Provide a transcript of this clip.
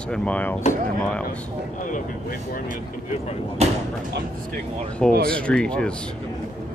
And miles and miles. I don't know if you wait for him. He'll probably want to walk around. I'm just getting water. Whole street is